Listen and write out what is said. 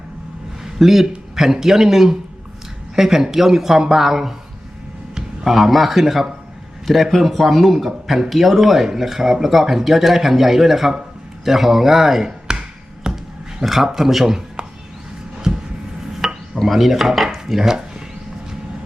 รีดแผ่นเกี๊ยวนิดนึง ให้แผ่นเกี๊ยวมีความบาง มากขึ้นนะครับ จะได้เพิ่มความนุ่มกับแผ่นเกี๊ยวด้วยนะครับ แล้วก็แผ่นเกี๊ยวจะได้แผ่นใหญ่ด้วยนะครับ จะห่อง่าย นะครับท่านผู้ชม ประมาณนี้นะครับนี่นะฮะ